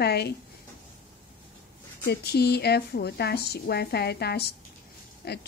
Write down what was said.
The TF-WiFi-